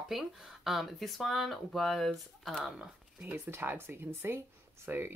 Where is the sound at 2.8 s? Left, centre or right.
Right.